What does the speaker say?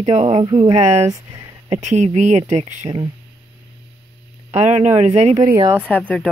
Dog who has a TV addiction. I don't know. Does anybody else have their